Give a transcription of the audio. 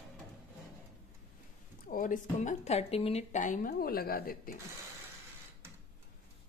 और इसको मैं 30 मिनट टाइम है वो लगा देती हूँ।